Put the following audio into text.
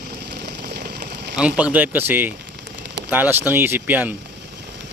Ang pag-drive kasi, talas ng isip yan.